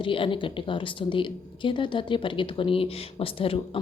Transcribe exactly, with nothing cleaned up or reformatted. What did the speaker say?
అని గట్టిగా అరుస్తుంది. కేదార్, ధాత్రి పరిగెత్తుకొని వస్తారు.